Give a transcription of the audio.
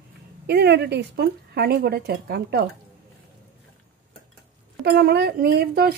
ഇതിനൊരു teaspoon honey കൂടെ ചേർക്കാം കേട്ടോ. ഇപ്പം നമ്മൾ നീർദോശ.